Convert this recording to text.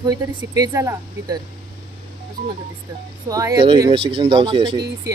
खंय तरी सिपेज जाला भितर अशें म्हाका दिसता. सो I investigation जावची अशी. की.